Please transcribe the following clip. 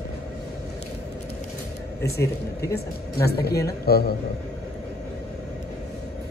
ऐसे ही रखना, ठीक है सर? नाश्ता किए ना? हाँ।